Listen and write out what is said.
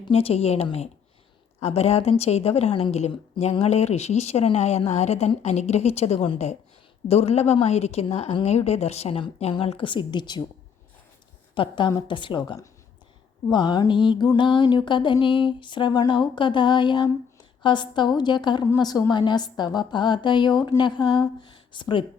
ചെയ്യണമേ. അപരാധം ചെയ്തവരാണെങ്കിലും ഞങ്ങളെ ഋഷീശ്വരനായ നാരദൻ അനുഗ്രഹിച്ചതുകൊണ്ട് ദുർലഭമായിരിക്കുന്ന അങ്ങയുടെ ദർശനം ഞങ്ങൾക്ക് സിദ്ധിച്ചു. 10-ാമത്തെ ശ്ലോകം. വാണീ ഗുണാനുകഥനേ ശ്രവണൗ കഥായാം ഹസ്തൗ ച കർമ്മസു മനസ്തവ പാദയോർനഃ.